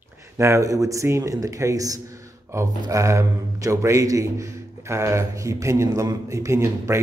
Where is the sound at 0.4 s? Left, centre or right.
Right.